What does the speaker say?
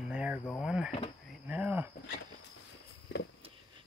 There going right now.